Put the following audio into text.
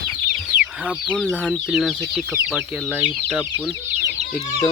हा आपण लहान पिल्लांसाठी कप्पा केला. इथं आपण एकदम.